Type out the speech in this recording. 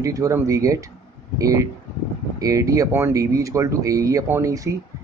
Theorem we get AD upon DB is equal to AE upon EC.